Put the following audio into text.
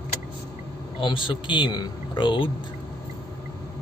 Om Sukim Road.